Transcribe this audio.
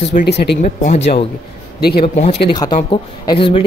Accessibility setting में पहुंच जाओगे। देखिए मैं पहुंच के दिखाता हूं आपको। एक्सेसिबिलिटी।